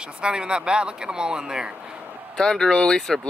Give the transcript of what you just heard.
It's not even that bad. Look at them all in there. Time to release our blue.